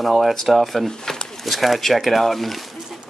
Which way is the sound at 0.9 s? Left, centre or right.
Centre.